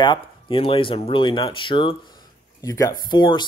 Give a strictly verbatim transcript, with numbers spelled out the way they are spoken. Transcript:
The inlays, I'm really not sure. You've got four